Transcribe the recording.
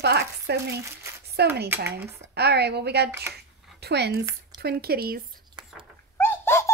Box so many, so many times. All right, well, we got twins, twin kitties.